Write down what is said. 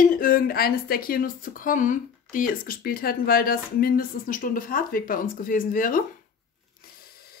In irgendeines der Kinos zu kommen, die es gespielt hätten, weil das mindestens eine Stunde Fahrtweg bei uns gewesen wäre.